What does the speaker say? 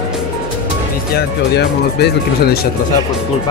Cristian, te odiamos. ¿Ves lo que nos han hecho atrasar por tu culpa?